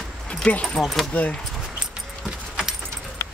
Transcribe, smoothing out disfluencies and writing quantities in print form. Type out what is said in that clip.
Best wel.